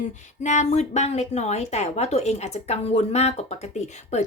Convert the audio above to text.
หน้ามืดบ้างเล็กน้อย แต่ว่าตัวเองอาจจะกังวลมากกว่าปกติ เปิด